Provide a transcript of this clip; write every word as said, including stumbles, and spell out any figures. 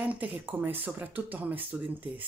Che come, soprattutto come studentessa.